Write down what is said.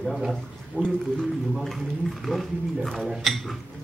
Gavras, o yıl ödülü Yılmaz Güney'in Yol filmiyle paylaşmıştı.